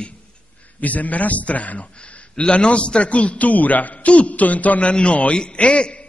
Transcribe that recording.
Vi sembrerà strano. La nostra cultura, tutto intorno a noi è